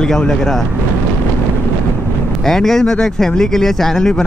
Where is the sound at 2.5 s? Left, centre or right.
Centre.